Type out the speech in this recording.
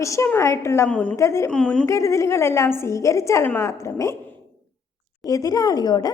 ആവശ്യമായിട്ടുള്ള മുൻകരുതലുകളെല്ലാം സ്വീകരിച്ചാൽ മാത്രമേ എതിരാളിയോട്.